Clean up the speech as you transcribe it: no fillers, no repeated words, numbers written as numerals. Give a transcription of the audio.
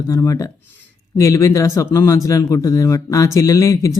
అనమాట. వెళ్ళిపోయిన తర్వాత స్వప్నం మనసులో అనుకుంటుంది అనమాట, నా చెల్లెల్ని.